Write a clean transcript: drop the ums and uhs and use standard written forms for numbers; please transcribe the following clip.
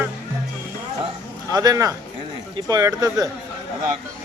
அதென்ன இப்போ எடுத்தது? அதான்.